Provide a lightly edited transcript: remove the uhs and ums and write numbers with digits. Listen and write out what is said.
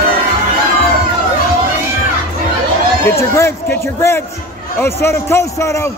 Get your grips, get your grips. Oh, Soto, Soto.